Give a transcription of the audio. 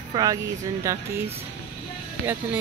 Froggies and duckies. We got the